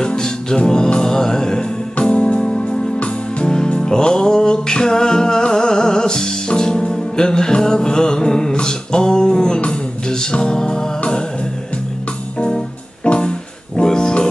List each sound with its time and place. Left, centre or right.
0.0 s music: centre
0.9 s mantra: centre
2.0 s music: left
12.4 s music: left